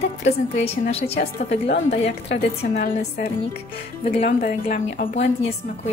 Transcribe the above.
Tak prezentuje się nasze ciasto. Wygląda jak tradycjonalny sernik. Wygląda jak dla mnie obłędnie, smakuje.